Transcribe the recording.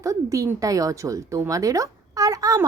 তো দিনটাই অচল, তোমাদেরও আর আমার।